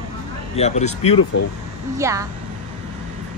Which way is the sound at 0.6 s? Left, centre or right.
Centre.